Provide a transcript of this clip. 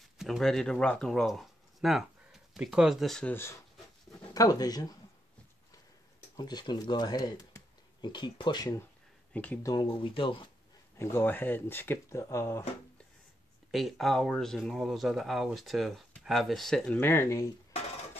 And ready to rock and roll. Now, because this is television, I'm just going to go ahead and keep pushing and keep doing what we do and go ahead and skip the 8 hours and all those other hours to have it sit and marinate.